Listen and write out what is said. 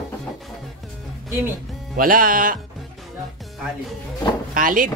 Jimmy. Wala. Khalid. Khalid.